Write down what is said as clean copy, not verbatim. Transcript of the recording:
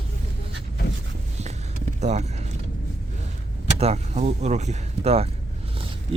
Так. Так, руки. Так.